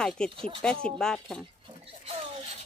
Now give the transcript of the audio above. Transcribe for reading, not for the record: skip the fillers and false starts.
าย70-80 บาทค่ะ